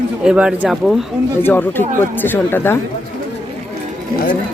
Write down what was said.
এবার যাব, এই যে অটো ঠিক করছে সন্টাদা।